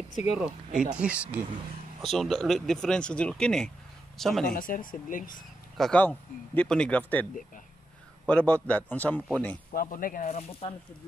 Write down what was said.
Siguro. 8 years game. So the difference siguro kini. Sa man ni? Na sir, seedlings. Kakao. Di pa ni grafted. Di pa. What about that? Unsa mo po ni? Kuha po ni kay rambutan.